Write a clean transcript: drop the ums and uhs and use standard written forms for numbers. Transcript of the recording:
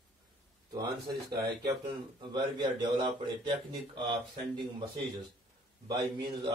तो answer इसका है, Captain Barbier developed a technique of sending messages by means.